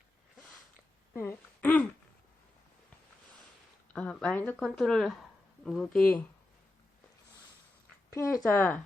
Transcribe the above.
네. 마인드 컨트롤 무기 피해자.